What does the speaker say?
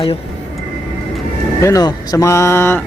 Tayo. Yan o, sa mga